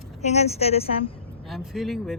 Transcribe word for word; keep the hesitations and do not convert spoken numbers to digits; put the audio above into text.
ಹೆಂಗ ಅನಿಸ್ತಾ ಇದೆ Sam? I am feeling very.